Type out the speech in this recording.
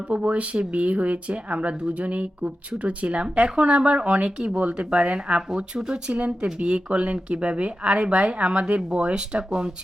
অল্প বয়সে বিয়ে হয়েছে, আমরা দুজনেই খুব ছোট ছিলাম। এখন আবার অনেকেই বলতে পারেন, আপু ছোট ছিলেন তে বিয়ে করলেন কিভাবে? আরে ভাই, আমাদের বয়সটা কম ছিল।